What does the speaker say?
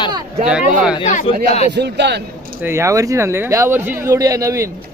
Jaguar. आणि आता सुलतान. तर ह्या वर्षीच आणले का? या वर्षीची जोडी आहे नवीन.